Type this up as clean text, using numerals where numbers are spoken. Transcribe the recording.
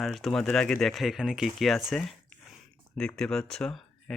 আর তোমাদের আগে দেখা এখানে কি কি আছে দেখতে পাচ্ছ।